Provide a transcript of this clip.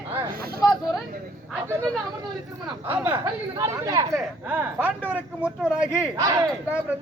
அந்தகாசுரன் அர்ஜுனன் அமிர்தவல்லி திருமணம். ஆமா. சரி, இந்த நாடகத்திலே பாண்டவருக்கு முற்றவராகி.